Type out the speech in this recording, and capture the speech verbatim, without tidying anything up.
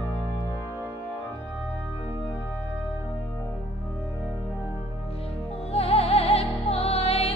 Led by